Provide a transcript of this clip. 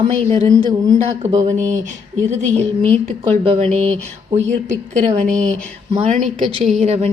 இல்லாமையிலிருந்து உண்டாக்குபவனே, இறுதியில் மீட்டுக் கொள்பவனே, உயிர்ப்பிக்கிறவனே, மரணிக்கச் செய்கிறவனே.